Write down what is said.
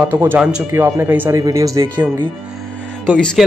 बातों को जान चुकी हो, आपने कई सारी वीडियोस देखी होंगी। तो इसके